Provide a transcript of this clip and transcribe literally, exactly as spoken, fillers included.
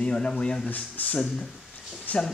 没有那么样的深的，像。